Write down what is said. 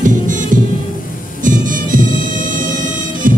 (no speech)